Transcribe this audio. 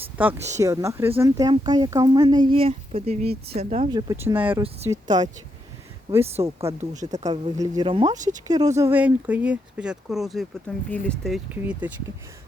Так, ще одна хризантемка, яка в мене є. Подивіться, да, вже починає розцвітати. Висока дуже, така в вигляді ромашечки розовенької. Спочатку розові, потім білі стають квіточки.